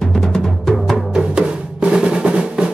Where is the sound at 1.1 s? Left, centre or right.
Centre.